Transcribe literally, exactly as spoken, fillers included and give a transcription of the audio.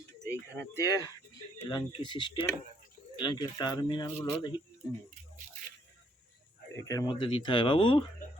এইখানেতে এলাঙ্কি system, এলাঙ্কি টার্মিনালগুলো দেখি, হুম। এটার মধ্যে দিতে হবে বাবু।